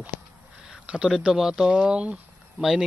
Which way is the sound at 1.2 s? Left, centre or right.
Centre.